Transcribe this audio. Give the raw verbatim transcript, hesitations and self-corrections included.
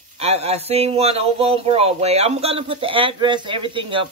I, I seen one over on Broadway. I'm gonna put the address, everything up.